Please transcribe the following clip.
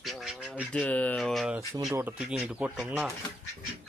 இது சிமெண்ட் ஓட்டை தூக்கி இங்கிட்டு போட்டோம்னா.